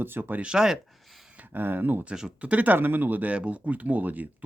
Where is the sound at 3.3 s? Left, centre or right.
Right.